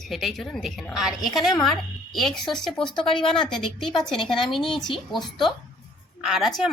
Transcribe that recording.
সেটাই চলুন দেখে নেওয়া। আর এখানে আমার এগ সর্ষে পোস্ত কারি বানাতে দেখতেই পাচ্ছেন এখানে আমি নিয়েছি পোস্ত, আর আছে।